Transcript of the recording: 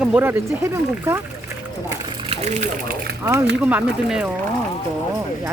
뭐라 그랬지? 해변국화? 아, 이거 마음에 드네요. 이거.